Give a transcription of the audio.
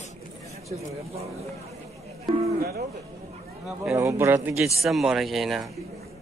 Bu bratni geçsem bor ekan.